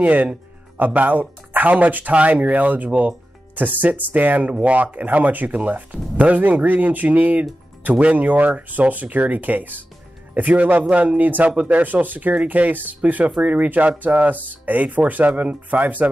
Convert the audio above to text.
About how much time you're eligible to sit, stand, walk, and how much you can lift. Those are the ingredients you need to win your Social Security case. If your loved one needs help with their Social Security case, please feel free to reach out to us at 847-575.